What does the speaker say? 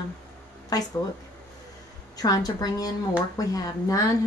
Facebook, trying to bring in more. We have